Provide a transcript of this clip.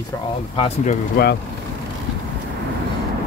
For all the passengers as well.